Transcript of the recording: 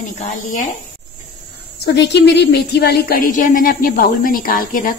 निकाल लिया है। सो देखिए मेरी मेथी वाली कढ़ी जो है मैंने अपने बाउल में निकाल के रख।